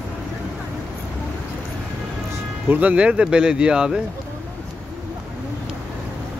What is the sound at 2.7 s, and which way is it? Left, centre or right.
Speech, right.